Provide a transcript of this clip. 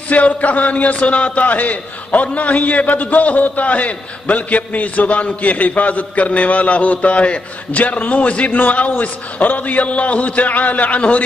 से और कहानियां सुनाता है और ना ही ये बदगो होता है, बल्कि अपनी जुबान की हिफाजत करने वाला होता है। जरमूज़ इब्न औस रज़ियल्लाहु तआला अन्हु।